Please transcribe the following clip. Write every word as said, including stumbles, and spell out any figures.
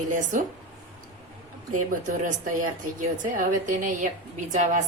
લેશું. આપણે બધો રસ તૈયાર થઈ ગયો છે. હવે તેને એક બીજા વાસણ.